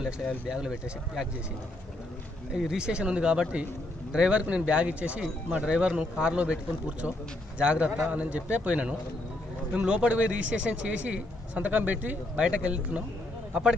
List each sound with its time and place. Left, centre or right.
0.5 s a man's voice: centre
2.5 s a man's voice: centre